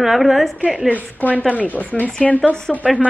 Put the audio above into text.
La verdad es que les cuento, amigos, me siento súper mal.